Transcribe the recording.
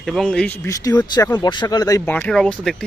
এবং এই বৃষ্টি হচ্ছে এখন বর্ষাকালে, তাই মাঠের অবস্থা দেখতেই।